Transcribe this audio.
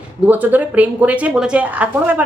2 বছর ধরে প্রেম করেছে, বলেছে আর কোনো ব্যাপার।